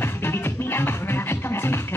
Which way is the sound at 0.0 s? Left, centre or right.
Left.